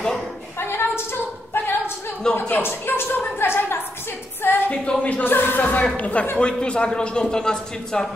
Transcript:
Panie nauczycielu, panie nauczycielu, no, co? Jŏ już to umiym grać aj na skrzypce. Ty to umisz na skrzypcach zagrać? No tak pōdź tu, zagrŏsz nōm to na skrzypcach.